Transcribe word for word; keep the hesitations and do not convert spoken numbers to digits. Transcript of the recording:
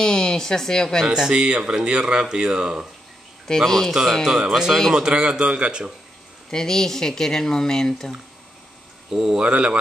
Ya se dio cuenta. Ah, sí, aprendió rápido. Te dije, Vamos, toda, toda. Vas a ver cómo traga todo el cacho. Te dije que era el momento. Uh, ahora la va.